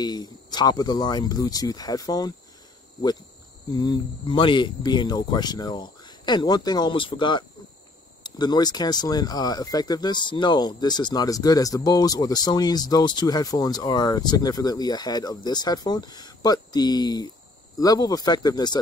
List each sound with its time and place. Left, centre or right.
0.0 s speech: centre
3.7 s speech: centre